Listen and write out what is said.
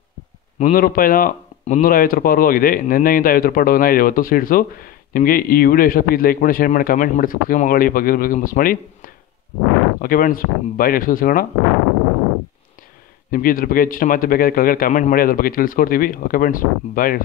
300 ರೂಪಾಯಿನ 350 ರೂಪಾಯಿವರೆಗೂ ಹೋಗಿದೆ. ನಿನ್ನೆಗಿಂತ 50 ರೂಪಾಯಿ ಡೌನ್ ಆಗಿದೆ ಇವತ್ತು ಸೀಡ್ಸು. ನಿಮಗೆ ಈ ವಿಡಿಯೋ ಇಷ್ಟ ಪ್ಲೀಸ್ ಲೈಕ್ ಮಾಡಿ, ಶೇರ್ ಮಾಡಿ, ಕಮೆಂಟ್ ಮಾಡಿ, ಸಬ್ಸ್ಕ್ರೈಬ್ ಮಾಡಿ, ಬಗ್ಗೆ ಮಿಸ್ ಮಾಡಿ. Okay friends, bye, next ಸಿಗೋಣ. ನಿಮಗೆ ಇದ್ರ ಬಗ್ಗೆ ಹೆಚ್ಚಿನ ಮಾಹಿತಿ ಬೇಕಾದರೆ ಕೆಳಗಡೆ ಕಮೆಂಟ್ ಮಾಡಿ, ಅದ್ರ ಬಗ್ಗೆ ತಿಳಿಸ್ಕೊಡ್ತೀವಿ. Okay friends, bye.